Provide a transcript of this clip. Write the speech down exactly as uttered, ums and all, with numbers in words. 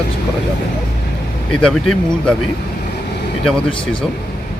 করা যাবে না। এই দাবিটাই মূল দাবি। এটা আমাদের সিজন।